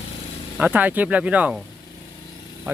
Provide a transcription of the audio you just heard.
เอาถ่ายคลิปแล้วพี่น้อง.